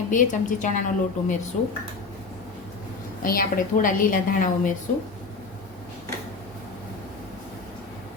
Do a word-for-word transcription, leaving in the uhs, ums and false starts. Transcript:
બે ચમચી ચણાનો લોટ ઉમેરશું. અહીંયા આપણે થોડા લીલા ધાણા ઉમેરશું.